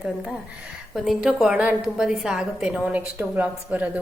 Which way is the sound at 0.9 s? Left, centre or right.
Centre.